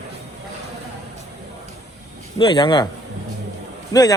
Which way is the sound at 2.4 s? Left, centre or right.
Centre.